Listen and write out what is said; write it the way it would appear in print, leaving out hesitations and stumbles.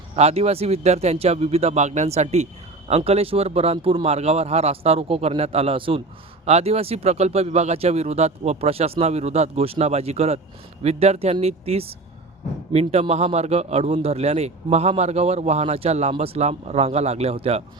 आदिवासी विद्यार्थ्यांच्या विविध मागण्यांसाठी अंकलेश्वर बऱ्हाणपूर मार्गावर हा रास्ता रोको करण्यात आला असून आदिवासी प्रकल्प विभागाच्या विरोधात व प्रशासनाविरोधात घोषणाबाजी करत विद्यार्थ्यांनी 30 मिनिटं महामार्ग अडवून धरल्याने महामार्गावर वाहनाच्या लांबच लांब रांगा लागल्या होत्या.